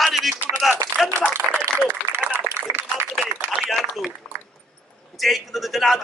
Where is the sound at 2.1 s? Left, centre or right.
Right.